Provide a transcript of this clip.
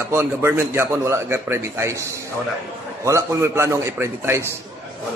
Gihapon, government gihapon, wala ga-privatize. Wala. Wala po may plano nga i-privatize. Wala.